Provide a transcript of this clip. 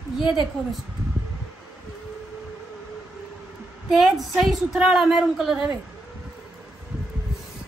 ये देखो बे सूट, तेज सही सुथरा वाला मैरून कलर है वे।